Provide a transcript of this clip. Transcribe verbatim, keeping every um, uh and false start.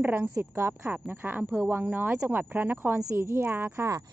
รังสิตกอล์ฟคลับนะคะอำเภอวังน้อยจังหวัดพระนครศรีอยุธยาค่ะ